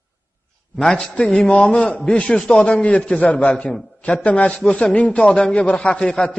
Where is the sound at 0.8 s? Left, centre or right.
Centre.